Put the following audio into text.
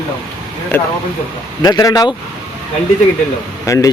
ഇതെത്ര ഉണ്ടാവും? 2 കിട്ടല്ലോ. 2.